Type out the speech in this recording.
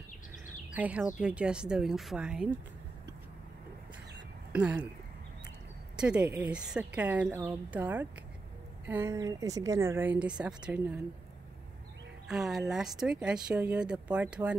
I hope you're just doing fine. Today is kind of dark and it's gonna rain this afternoon. Last week I showed you the part 1.